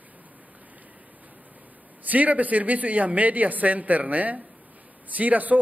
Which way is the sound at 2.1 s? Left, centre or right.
Right.